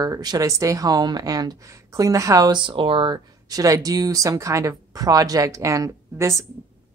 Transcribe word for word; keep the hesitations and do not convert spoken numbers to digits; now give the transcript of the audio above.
Should I stay home and clean the house, or should I do some kind of project? And this